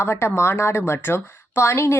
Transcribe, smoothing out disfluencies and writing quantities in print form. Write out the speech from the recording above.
மாவட்ட மாநாடு மற்றும் பணி.